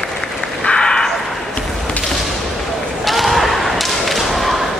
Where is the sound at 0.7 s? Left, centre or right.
Centre.